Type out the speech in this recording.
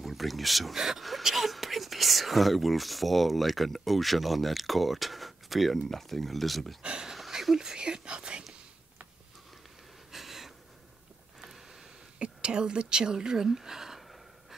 Will bring you soon. Oh, John, bring me soon. I will fall like an ocean on that court. Fear nothing, Elizabeth. I will fear nothing. Tell the children.